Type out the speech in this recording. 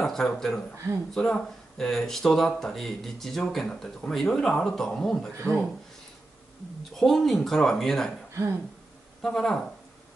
通ってるのよ。それは、人だったり立地条件だったりとか、まあ、いろいろあるとは思うんだけど、本人からは見えないのよ。だから。